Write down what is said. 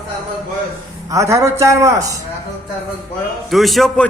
4 মাস বয়স। 18 4 মাস। হ্যাঁ, 18 4 মাস বয়স। 200।